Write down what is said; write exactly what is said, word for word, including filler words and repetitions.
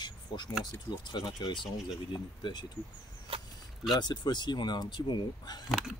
Franchement, c'est toujours très intéressant, vous avez des nœuds de pêche et tout. Là, cette fois-ci, on a un petit bonbon.